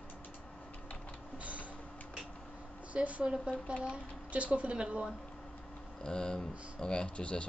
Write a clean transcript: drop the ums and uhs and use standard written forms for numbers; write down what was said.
Just go for the middle one. Okay, just this.